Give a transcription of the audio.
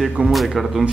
Como de cartón.